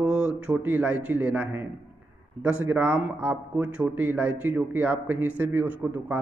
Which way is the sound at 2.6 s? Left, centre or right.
Right.